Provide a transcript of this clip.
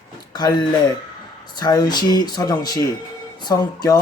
갈래, 자유시, 서정시, 성격.